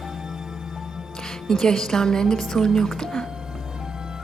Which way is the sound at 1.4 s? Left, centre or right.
Centre.